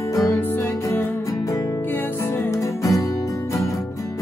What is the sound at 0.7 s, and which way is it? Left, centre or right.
Music, left.